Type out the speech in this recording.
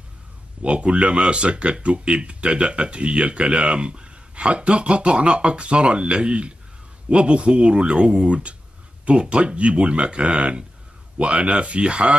وكلما سكت ابتدأت هي الكلام حتى قطعنا أكثر الليل، وبخور العود تطيب المكان، وأنا في حال.